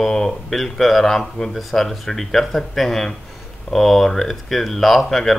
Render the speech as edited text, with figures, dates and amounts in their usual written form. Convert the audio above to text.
बिल्कुल आराम से सारे स्टडी कर सकते हैं। और इसके लास्ट में अगर।